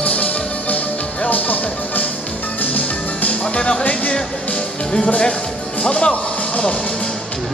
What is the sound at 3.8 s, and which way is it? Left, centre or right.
Speech, left.